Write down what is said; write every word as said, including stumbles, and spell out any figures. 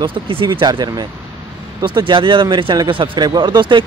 दोस्तों किसी भी चार्जर में। दोस्तों ज़्यादा से ज़्यादा मेरे चैनल को सब्सक्राइब करो। और दोस्तों एक।